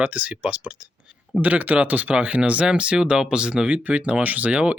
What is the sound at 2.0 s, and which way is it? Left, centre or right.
Speech, right.